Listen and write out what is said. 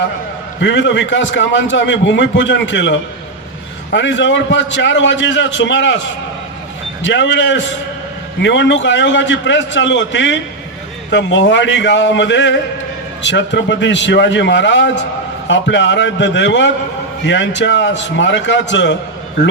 विविध विकास कामांचं आम्ही भूमिपूजन केलं आणि जवळपास 4 वाजेच्या सुमारास ज्यावेळेस निवडणूक आयोगाची प्रेस चालू होती, तर मोहाडी गावामध्ये छत्रपती शिवाजी महाराज आपले आराध्य दैवत यांच्या स्मारकाचं.